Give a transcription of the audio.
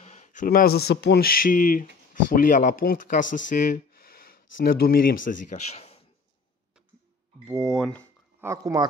Și urmează să pun și fulia la punct ca să ne dumirim, să zic așa. Bun. Acum